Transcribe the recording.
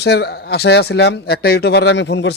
আশায় আছিলাম, একটা ইউটিউবার আমি ফোন করছি।